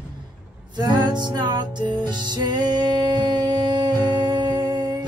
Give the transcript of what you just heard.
That's not the shape.